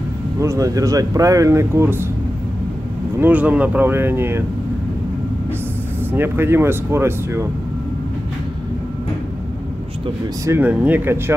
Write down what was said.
Нужно держать правильный курс в нужном направлении с необходимой скоростью, чтобы сильно не качаться.